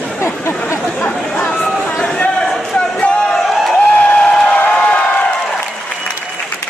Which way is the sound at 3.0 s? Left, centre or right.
Centre.